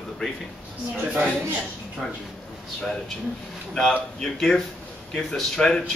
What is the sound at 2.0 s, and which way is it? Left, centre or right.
A man's voice, centre.